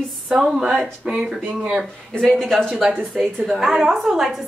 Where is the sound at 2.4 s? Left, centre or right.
Centre.